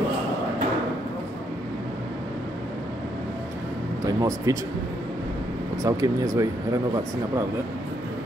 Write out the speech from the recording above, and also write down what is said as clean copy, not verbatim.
Tutaj Moskwicz po całkiem niezłej renowacji, naprawdę.